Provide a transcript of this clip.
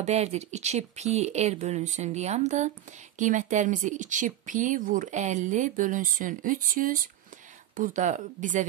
Bərabərdir 2 pi r bölünsün lambda. Qiymətlərimizi 2 pi vur 50 bölünsün 300. Burada bizə